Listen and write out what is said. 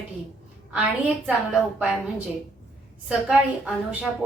आणि एक चांगला उपाय म्हणजे सकाळी अनुशा.